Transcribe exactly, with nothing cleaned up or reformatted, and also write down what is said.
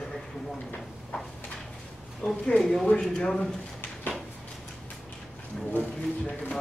Extra one. Okay, your wishes, gentlemen. Moved by Keith, second by